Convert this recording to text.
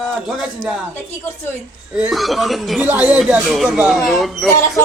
ঠকাইছি না। তা কি করছুন? বিল আইয়া দিয়া কি করবা? তারা।